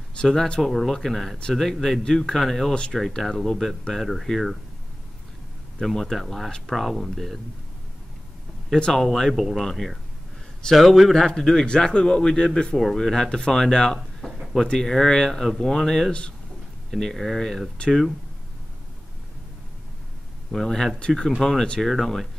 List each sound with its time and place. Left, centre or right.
0.1 s a sound: centre
0.6 s speech: centre
2.3 s speech: centre
5.8 s speech: centre
8.9 s speech: centre
9.3 s speech: centre
9.6 s speech: centre
14.2 s a sound: centre
14.7 s speech: centre
16.1 s speech: left
16.9 s speech: centre
20.5 s speech: centre
21.9 s speech: centre